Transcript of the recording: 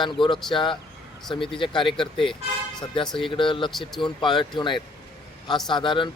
गोरक्षा समितीचे कार्यकर्ते सध्या सगळीकडे लक्ष ठेवून पाळत ठेवून आहेत. हा साधारण.